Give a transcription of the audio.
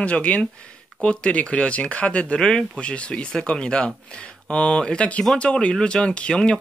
적인 꽃들이 그려진 카드들을 보실 수 있을 겁니다. 일단 기본적으로 일루전 기억력.